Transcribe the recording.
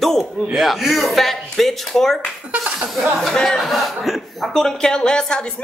Do. Yeah. You fat bitch whore. Man, I couldn't care less how this.